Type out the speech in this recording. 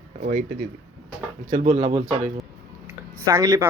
वाईट दिदी. चल, बोल ना, बोल, चालेल. सांगली.